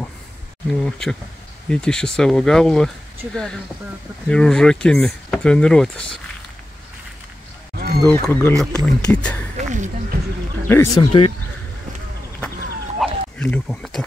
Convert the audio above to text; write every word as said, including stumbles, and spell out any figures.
Nu, čia įkiši savo galvą Čia galim ir užrakini treniruotis. Daug ką gali aplankyti. Eisim tai. Užlipom į tą.